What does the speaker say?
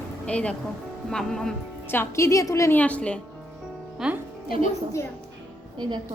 এই দেখো মাম্মাম চা কি দিয়ে তুলে নিয়ে আসলে? হ্যাঁ, এই দেখো, এই দেখো।